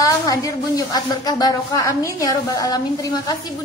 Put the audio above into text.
Hadir Bun, Jumat berkah barokah. Amin ya robbal alamin. Terima kasih Bun.